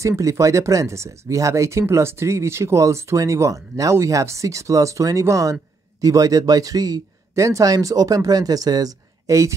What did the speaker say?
Simplify the parentheses. We have 18 plus 3, which equals 21. Now we have 6 plus 21 divided by 3, then times open parentheses 18.